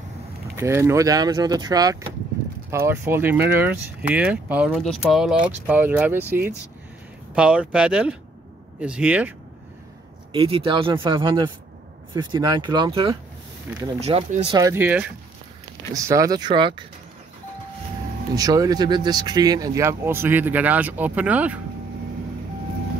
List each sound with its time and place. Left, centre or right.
0.6 s speech: centre
10.3 s speech: right
18.3 s speech: centre